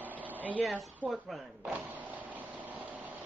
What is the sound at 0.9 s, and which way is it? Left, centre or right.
Speech, centre.